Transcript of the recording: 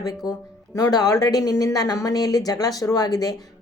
ನೋಡು, ಆಲ್ರೆಡಿ ನಿನ್ನಿಂದ ನಮ್ಮನೆಯಲ್ಲಿ ಜಗಳ ಶುರುವಾಗಿದೆ.